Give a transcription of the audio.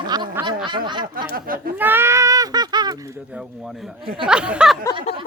วนอยู่แถวๆ หัวนี่แหละ